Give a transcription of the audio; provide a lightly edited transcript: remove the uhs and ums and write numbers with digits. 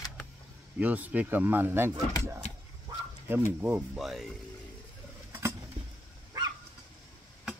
You speak my language. Hem go, boy.